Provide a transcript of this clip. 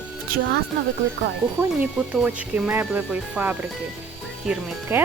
Вчасно викликайте. Кухонні куточки меблевої фабрики фірми.